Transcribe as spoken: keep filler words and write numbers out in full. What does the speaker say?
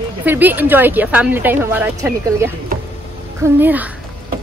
फिर भी इंजॉय किया, फैमिली टाइम हमारा अच्छा निकल गया। खुल नहीं रहा।